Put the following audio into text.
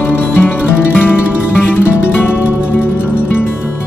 (no speech)